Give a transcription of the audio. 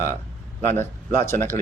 ราชนครินทร์